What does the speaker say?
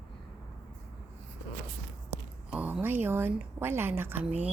O, ngayon, wala na kami.